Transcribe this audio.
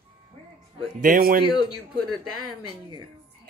But still, you put a dime in here.